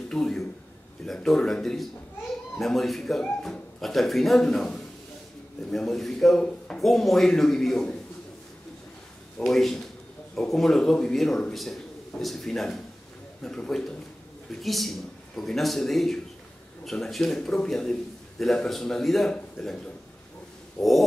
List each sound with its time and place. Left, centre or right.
0.1 s a sound: centre
1.0 s a man's voice: centre
9.4 s a man's voice: centre